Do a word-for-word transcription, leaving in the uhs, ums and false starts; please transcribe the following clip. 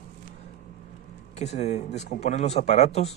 Que se descomponen los aparatos.